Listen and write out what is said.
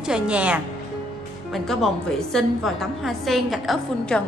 Trời nhà. Mình có bồn vệ sinh, vòi tắm hoa sen, gạch ốp phun trần.